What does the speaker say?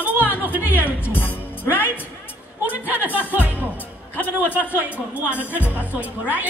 I want to hear it too, right? Only tell me if I saw it go. Come on, if I saw it go. I want to tell me if I saw it go, right?